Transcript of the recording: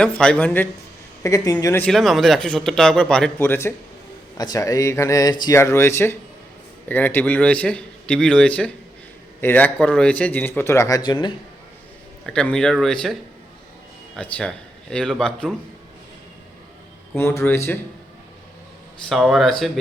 500 থেকে তিনজনে ছিলাম, আমাদের 170 টাকা করে পার হেড পড়েছে। আচ্ছা, এইখানে চেয়ার রয়েছে, এখানে টেবিল রয়েছে, টিভি রয়েছে, এই র্যাক করা রয়েছে জিনিসপত্র রাখার জন্যে, একটা মিরর রয়েছে। আচ্ছা, এই হলো বাথরুম, কুমোট রয়েছে, শাওয়ার আছে।